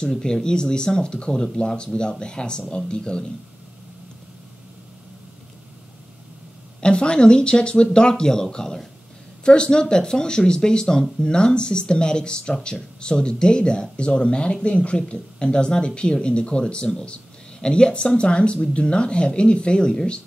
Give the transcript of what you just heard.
To repair easily some of the coded blocks without the hassle of decoding. And finally, checks with dark yellow color. First, note that PhoneSure is based on non-systematic structure, so the data is automatically encrypted and does not appear in the coded symbols. And yet, sometimes we do not have any failures.